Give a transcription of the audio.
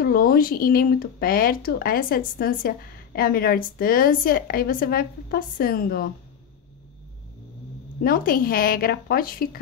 Longe e nem muito perto. Essa distância é a melhor distância. Aí você vai passando, ó. Não tem regra, pode ficar.